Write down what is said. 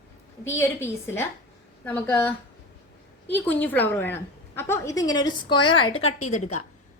ഇപ്പോൾ ഈ ഒരു പീസിൽ നമുക്ക് ഈ കുഞ്ഞു ഫ്ലവർ വേണം. അപ്പോൾ ഇതിങ്ങനെ ഒരു സ്ക്വയറായിട്ട് കട്ട് ചെയ്തെടുക്കുക.